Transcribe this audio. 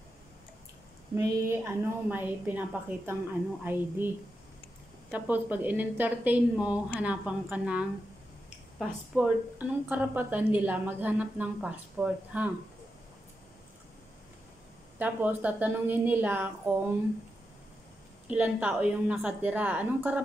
May pinapakitang ID. Tapos pag in-entertain mo, hanapan ka ng passport. Anong karapatan nila maghanap ng passport, ha? Tapos tatanungin nila kung ilan tao yung nakatira. Anong karapatan?